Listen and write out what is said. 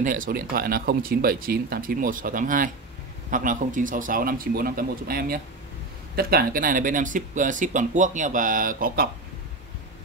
Hệ số điện thoại là 0979 891 682 hoặc là 0966 594 581 giúp em nhé. Tất cả những cái này là bên em ship toàn quốc nha và có cọc.